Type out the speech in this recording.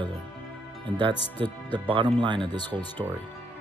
other. And that's the bottom line of this whole story.